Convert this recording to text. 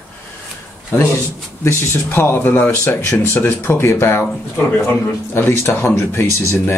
And this is just part of the lower section, so there's probably about It's got to be 100. At least 100 pieces in there.